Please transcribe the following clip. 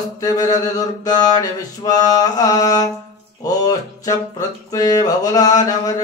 बिरति दुर्गाणि विश्वा ओश्च पृथ्वे भवलानवर।